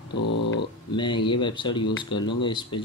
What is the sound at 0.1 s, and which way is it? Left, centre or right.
Speech, left.